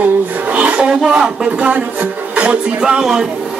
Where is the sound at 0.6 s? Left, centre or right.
Right.